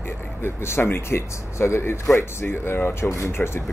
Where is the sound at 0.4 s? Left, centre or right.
Left.